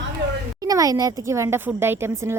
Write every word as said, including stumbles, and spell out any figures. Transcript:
പിന്നെ വൈകുന്നേരത്തേക്ക് വേണ്ട ഫുഡ് ഐറ്റംസിനുള്ള.